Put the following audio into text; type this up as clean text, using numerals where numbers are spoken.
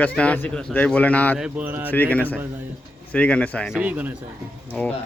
Krishna, Jay Bholenath, Shri ગણેશાય, Shri ગણેશાય. Shri ગણેશાય. Okay.